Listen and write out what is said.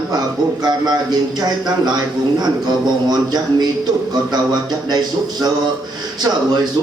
ว่าปุคคละหญิงจายตังหลายฝูงนั้นก็บ่ห่อนจักมีตุ๊กข์ ก็เต้าว่าจักได้สุขเสวยสุ